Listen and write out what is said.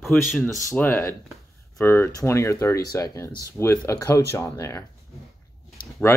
pushing the sled for 20 or 30 seconds with a coach on there, right?